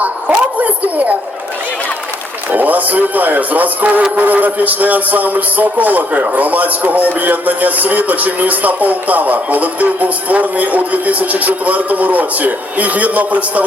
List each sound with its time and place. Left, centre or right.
0.0 s a man's voice: right
2.5 s a man's voice: right